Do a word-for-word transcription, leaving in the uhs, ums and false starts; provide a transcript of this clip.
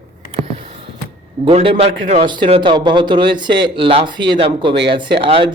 গোল্ডের মার্কেটের অস্থিরতা অব্যাহত রয়েছে, লাফিয়ে দাম কমে গেছে আজ।